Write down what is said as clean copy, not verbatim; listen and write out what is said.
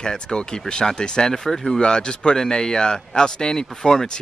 Cats goalkeeper Shante Sandiford, who just put in a outstanding performance.